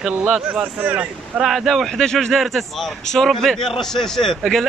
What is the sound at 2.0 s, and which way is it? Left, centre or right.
Speech, centre.